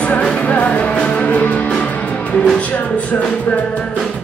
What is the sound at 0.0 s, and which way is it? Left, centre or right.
Music, left.